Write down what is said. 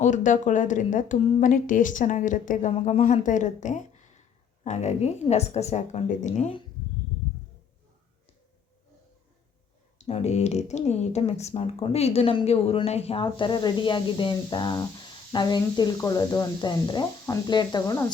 ಹುರ್ದಾಕೊಳ್ಳೋದ್ರಿಂದ ತುಂಬಾ ಟೇಸ್ಟ್ ಚೆನ್ನಾಗಿರುತ್ತೆ, ಘಮ ಘಮ ಅಂತ ಇರುತ್ತೆ. ಹಾಗಾಗಿ ಗಸಗಸೆ ಹಾಕ್ಕೊಂಡಿದ್ದೀನಿ ನೋಡಿ. ಈ ರೀತಿ ನೀಟಾಗಿ ಮಿಕ್ಸ್ ಮಾಡಿಕೊಂಡು ಇದು ನಮಗೆ ಹೂರಣ ಯಾವ ಥರ ರೆಡಿಯಾಗಿದೆ ಅಂತ ನಾವು ಹೆಂಗೆ ತಿಳ್ಕೊಳ್ಳೋದು ಅಂತ ಅಂದರೆ, ಒಂದು ಪ್ಲೇಟ್ ತೊಗೊಂಡು ಒಂದು.